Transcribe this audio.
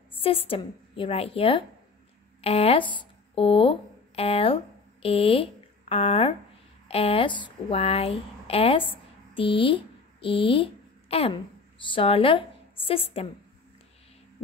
System. You write here S O L A R S Y S T E M. Solar system.